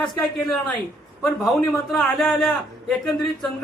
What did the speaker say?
काय केलेला नाही, पण भाऊनी मात्र आल्या आल्या एकंदरीत.